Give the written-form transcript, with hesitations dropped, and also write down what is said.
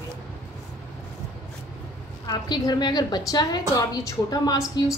आपके घर में अगर बच्चा है तो आप ये छोटा मास्क यूज़।